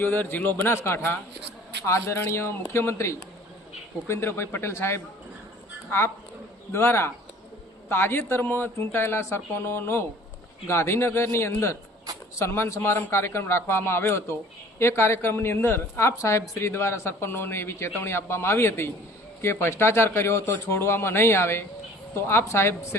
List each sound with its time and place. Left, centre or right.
0.0 s a woman's voice: left
6.7 s a woman's voice: left